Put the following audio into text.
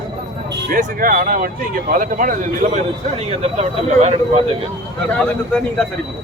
பேசுங்க. ஆனா வந்துட்டு இங்க பதட்டமான நிலைமை இருந்துச்சுன்னா நீங்க அந்த இடத்த விட்டு வேற இடத்துல பாத்துங்க. பதட்டத்தை நீங்க தான் சரி பண்ணணும்.